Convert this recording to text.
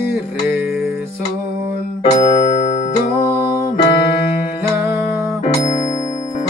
Re, sol, do, mi, la, fa.